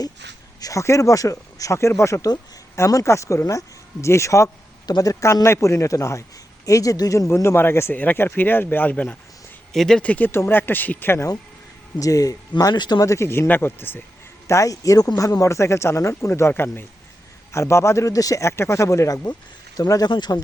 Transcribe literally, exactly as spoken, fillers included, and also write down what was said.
শখের বশ শখের বশত এমন কাজ করো না যে শখ তোমাদের কান্নায় পরিণত না হয়। এই যে দুইজন বন্ধু মারা গেছে, এরা কি আর ফিরে আসবে? আসবে না। এদের থেকে তোমরা একটা শিক্ষা নাও যে মানুষ তোমাদেরকে ঘৃণা করতেছে, তাই এরকমভাবে মোটরসাইকেল চালানোর কোনো দরকার নেই। আর বাবাদের উদ্দেশ্যে একটা কথা বলে রাখবো, তোমরা যখন সন্তান।